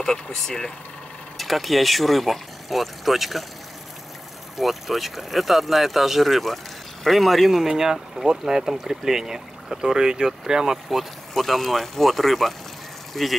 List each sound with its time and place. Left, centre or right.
0.0 s speech: centre
1.4 s speech: centre
4.6 s speech: centre
11.3 s speech: centre